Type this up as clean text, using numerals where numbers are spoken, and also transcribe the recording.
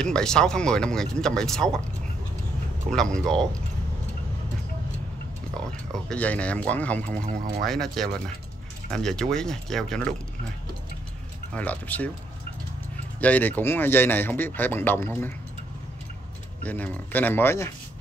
976 tháng 10 năm 1976 ạ. Cũng là bằng gỗ. Gỗ. Ồ, cái dây này em quấn không ấy nó treo lên nè. Em về chú ý nha, treo cho nó đúng. Hơi lệch chút xíu. Dây thì cũng dây này không biết phải bằng đồng không nữa. Dây này, cái này mới nha.